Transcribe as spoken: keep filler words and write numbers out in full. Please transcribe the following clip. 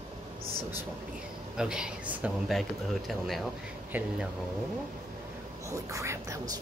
So swampy. Okay, so I'm back at the hotel now. Hello. Holy crap, that was